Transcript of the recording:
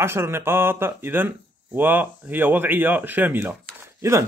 10 نقاط إذن، وهي وضعية شاملة. إذن.